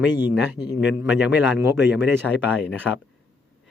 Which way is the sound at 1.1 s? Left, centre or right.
Centre.